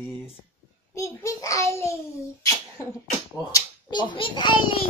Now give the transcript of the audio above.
Biz aileyiz. Oh. Biz aileyiz.